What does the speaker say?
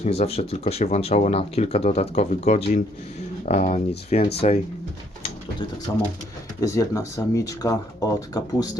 Zawsze tylko się włączało na kilka dodatkowych godzin, a nic więcej. Tutaj tak samo jest jedna samiczka od kapusty.